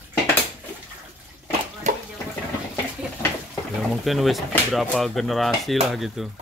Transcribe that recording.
Ya mungkin wis berapa generasi lah gitu.